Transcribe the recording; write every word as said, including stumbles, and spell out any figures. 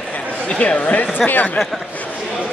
Yeah, right? Damn it.